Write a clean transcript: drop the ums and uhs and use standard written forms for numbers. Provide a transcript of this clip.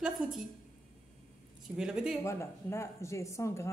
Clafoutis. Suivez la vidéo. Voilà, là j'ai 100 g.